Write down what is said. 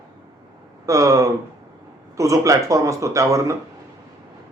तो जो प्लॅटफॉर्म असतो त्यावरनं.